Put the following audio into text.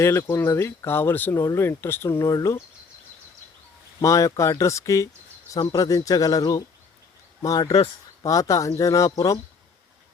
సేలుకున్నవి. కావలసిన వాళ్ళు, ఇంట్రెస్ట్ ఉన్నోళ్ళు మా యొక్క అడ్రస్కి సంప్రదించగలరు. మా అడ్రస్ పాత అంజనాపురం.